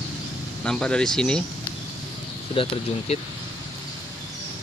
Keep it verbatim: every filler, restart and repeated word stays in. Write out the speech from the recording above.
Nampak dari sini sudah terjungkit.